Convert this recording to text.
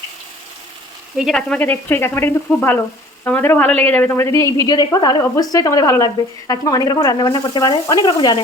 এই যে কাকিমাকে দেখছো, এই কাকিমাটা কিন্তু খুব ভালো, তোমাদেরও ভালো লেগে যাবে। তোমরা যদি এই ভিডিও দেখো তাহলে অবশ্যই তোমাদের ভালো লাগবে। কাকিমা অনেক রকম রান্নাবান্না করতে পারে, অনেক রকম জানে।